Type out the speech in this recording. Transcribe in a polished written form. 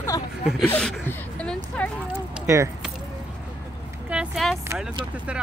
And then sorry. Here. Gracias. All right, let's go test it out.